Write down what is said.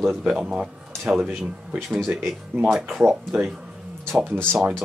A little bit on my television, which means it might crop the top and the sides.